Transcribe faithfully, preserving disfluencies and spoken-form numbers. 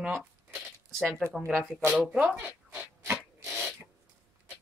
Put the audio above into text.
Uno sempre con grafica Lowepro.